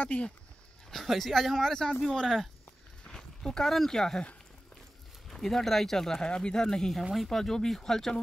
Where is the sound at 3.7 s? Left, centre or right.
Centre.